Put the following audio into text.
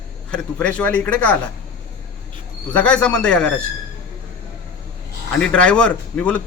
अरे, तू फ्रेश व्हायला इकडे का आला? तुझा काय संबंध या घराशी? आणि ड्रायव्हर, मी बोललो.